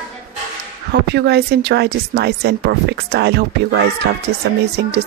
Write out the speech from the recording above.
Hope you guys enjoy this nice and perfect style. Hope you guys love this amazing design.